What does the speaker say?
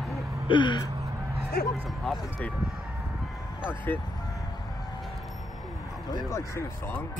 Some hot potato. Oh shit. Do I have to sing a song?